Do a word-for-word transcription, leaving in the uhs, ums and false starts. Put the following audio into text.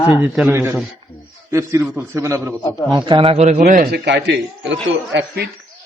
এই যে তেলের বোতল, পেপসির বোতল, সেভেন আপের বোতল, কানা করে করে সে কাটে, এটা তো এক ফিট।